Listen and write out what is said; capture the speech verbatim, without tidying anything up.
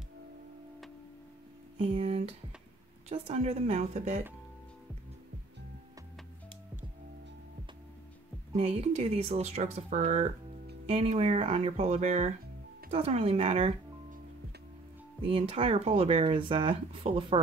And just under the mouth a bit. Now you can do these little strokes of fur anywhere on your polar bear. It doesn't really matter. The entire polar bear is uh, full of fur.